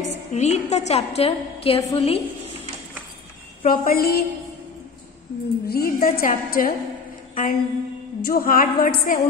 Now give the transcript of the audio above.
Read the chapter carefully, properly read the chapter and जो hard words हैं।